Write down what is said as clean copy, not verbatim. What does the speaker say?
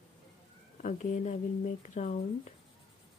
Again I will make round.